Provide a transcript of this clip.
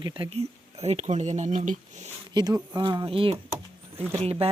ಆಗಿ ಇಟ್ಕೊಂಡಿದ್ದೆ ನಾನು. ನೋಡಿ, ಇದು ಈ ಇದರಲ್ಲಿ.